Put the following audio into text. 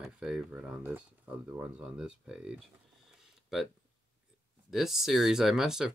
My favorite on this of the ones on this page. But this series, I must have